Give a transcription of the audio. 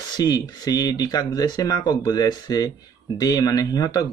চি, চি দি কাক বুজাইছে? মাকক বুজাইছে। দে মানে সিহঁতক।